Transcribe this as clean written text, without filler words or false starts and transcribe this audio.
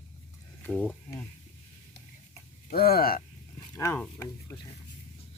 ปู เออ อ้าวมันก็ใช่